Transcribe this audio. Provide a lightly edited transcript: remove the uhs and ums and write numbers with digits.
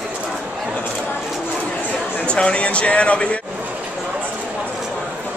And Tony and Jan over here.